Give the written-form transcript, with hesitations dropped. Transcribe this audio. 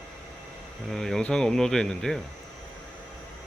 영상 업로드 했는데요.